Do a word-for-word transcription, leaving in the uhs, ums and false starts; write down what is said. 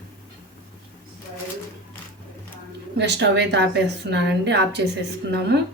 ఇంకా స్టవ్ అయితే ఆపేస్తున్నానండి, ఆఫ్ చేసేసుకుందాము.